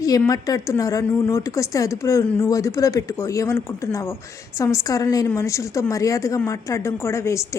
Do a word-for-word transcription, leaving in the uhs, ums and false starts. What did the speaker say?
ఏం మాట్లాడుతున్నావురా నువ్వు? నోటికొస్తే అదుపులో నువ్వు అదుపులో పెట్టుకో. ఏమనుకుంటున్నావో? సంస్కారం లేని మనుషులతో మర్యాదగా మాట్లాడడం కూడా వేస్టే.